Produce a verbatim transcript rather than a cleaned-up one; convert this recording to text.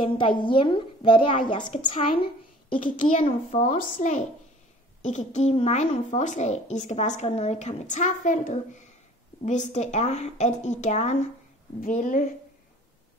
Derhjemme, hvad det er, jeg skal tegne. I kan give jer nogle forslag. I kan give mig nogle forslag. I skal bare skrive noget i kommentarfeltet, hvis det er, at I gerne ville.